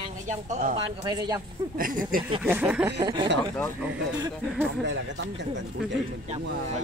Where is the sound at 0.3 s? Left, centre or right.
Right.